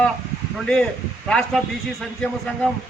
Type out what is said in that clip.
నుండి రాష్ట్ర బీసీ సంక్షేమ సంఘం.